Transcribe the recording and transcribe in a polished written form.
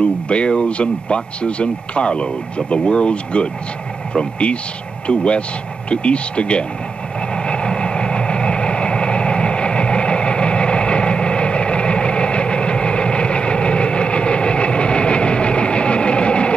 Bales and boxes and carloads of the world's goods from east to west to east again.